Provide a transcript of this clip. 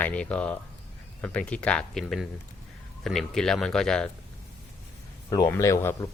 นี่ก็ มันเป็นขี้กากกินเป็น สนิมกินแล้วมันก็จะ หลวมเร็วครับ